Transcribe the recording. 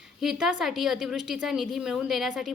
हितासाठी अतिवृष्टीचा निधी मिळवून देण्यासाठी.